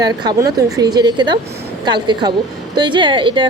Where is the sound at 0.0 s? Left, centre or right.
Centre.